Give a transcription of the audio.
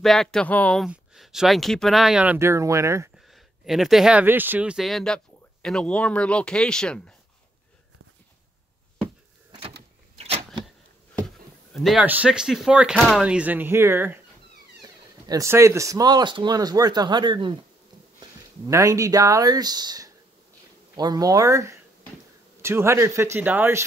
Back to home so I can keep an eye on them during winter. And if they have issues, they end up in a warmer location. And there are 64 colonies in here. And say the smallest one is worth $190 or more, $250.